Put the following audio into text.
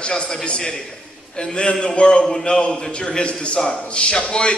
Această biserică. And then the world will know that you're his disciples. Și apoi.